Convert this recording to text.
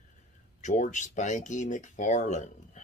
George Spanky McFarland.